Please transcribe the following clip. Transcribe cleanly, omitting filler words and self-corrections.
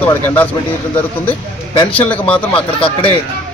వాళ్ళకి ఎండార్స్మెంట్ చేయడం జరుగుతుంది. పెన్షన్లకు మాత్రం అక్కడికక్కడే.